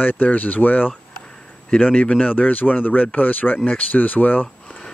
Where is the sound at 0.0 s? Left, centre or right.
Left.